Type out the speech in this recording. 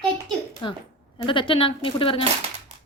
തെറ്റ്. ആ, എന്താ തെറ്റെന്നാ നീ കുട്ടി പറഞ്ഞ?